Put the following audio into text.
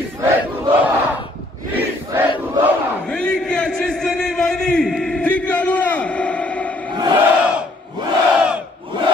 Великой Отечественной войны! Триколора! Ура! Ура! Ура!